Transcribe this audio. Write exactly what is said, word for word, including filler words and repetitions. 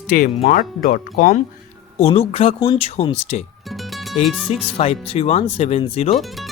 Stay mart dot com. Anugrahakunj homestay, eight six five three one seven zero.